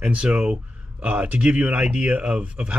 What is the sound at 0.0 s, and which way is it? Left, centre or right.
Speech, right.